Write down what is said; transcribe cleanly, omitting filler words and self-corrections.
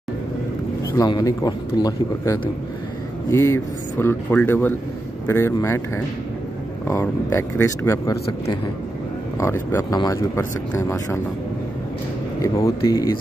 अस्सलाम वालेकुम वरहमतुल्लाहि वबरकातुहू। ये foldable prayer mat है और बैक रेस्ट भी आप कर सकते हैं और इस पर आप नमाज भी पढ़ सकते हैं। माशाअल्लाह ये बहुत ही।